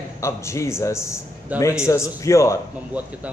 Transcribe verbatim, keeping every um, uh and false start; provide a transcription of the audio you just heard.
Of Jesus Darah makes us Yesus pure. Membuat kita.